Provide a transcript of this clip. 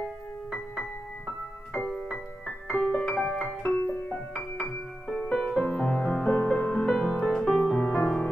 (no speech)